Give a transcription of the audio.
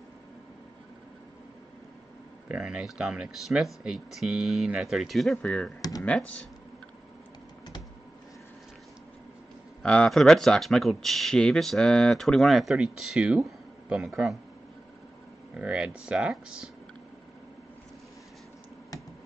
Very nice Dominic Smith, 18 out of 32 there for your Mets. For the Red Sox, Michael Chavis, 21 out of 32. Bowman Chrome. Red Sox.